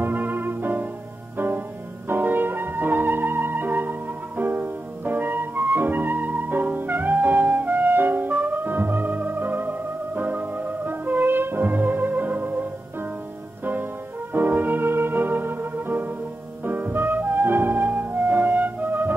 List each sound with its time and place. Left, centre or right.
0.0 s music: right
2.0 s music: right
14.3 s music: right